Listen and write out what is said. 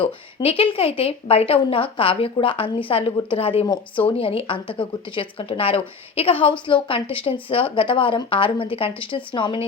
నిఖిల్కి అయితే బయట ఉన్న కావ్య కూడా అన్నిసార్లు గుర్తురాదేమో, సోనియాని అంతగా గుర్తు చేసుకుంటున్నారు. ఇక హౌస్లో కంటెస్టెంట్స్ గత వారం 6 మంది కంటెస్టెంట్స్ నామినేట్.